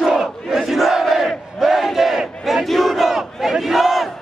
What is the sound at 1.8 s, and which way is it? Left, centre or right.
Battle cry, centre.